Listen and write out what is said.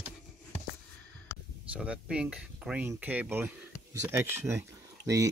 So that pink green cable is actually